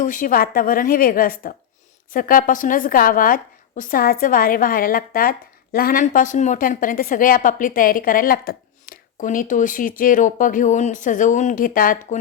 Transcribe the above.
दिवशी वातावरण हे वेगळं असतं. सकाळपासूनच गावात उत्साहाचं वारे वाहायला लागतात. लहानांपासून मोठ्यांपर्यंत सगळे आपापली तयारी करायला लागतात. कोणी तुळशीचे रोपं घेऊन सजवून घेतात. कोणी.